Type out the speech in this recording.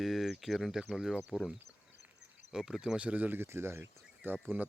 Keran technology वापरून अप्रतिम असे रिझल्ट घेतलेले आहेत. तर आपण.